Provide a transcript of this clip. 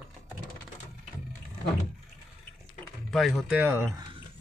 Bye hotel.